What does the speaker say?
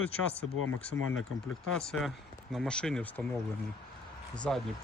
Той час це була максимальна комплектація. На машині встановлені задні.